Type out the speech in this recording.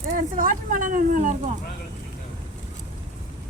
Water melon நல்லா இருக்கும்.